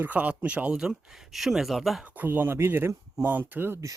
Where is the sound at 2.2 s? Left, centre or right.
Right.